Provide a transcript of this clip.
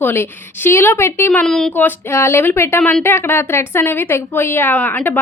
షీలో పెట్టి మనం ఇంకో లెవెల్ పెట్టామంటే అక్కడ థ్రెడ్స్ అనేవి తెగిపోయి అంటే.